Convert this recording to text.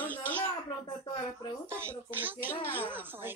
No le van a preguntar todas las preguntas, pero como quiera hay